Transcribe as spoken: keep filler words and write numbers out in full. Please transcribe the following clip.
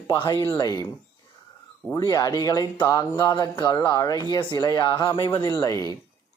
பகையில்லை. உளி அடிகளைத் தாங்காத கல் அழகிய சிலையாக அமைவதில்லை.